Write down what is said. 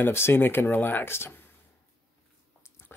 Of scenic and relaxed.